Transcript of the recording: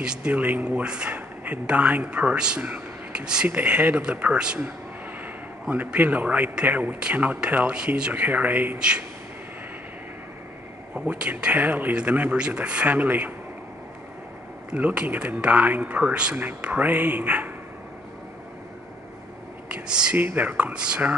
He's dealing with a dying person. You can see the head of the person on the pillow right there. We cannot tell his or her age. What we can tell is the members of the family looking at the dying person and praying. You can see their concern.